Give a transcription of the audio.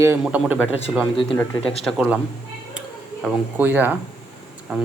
মোটামুটি বেটার ছিল। আমি 2-3টা ট্রেড এক্সট্রা করলাম এবং কইরা আমি।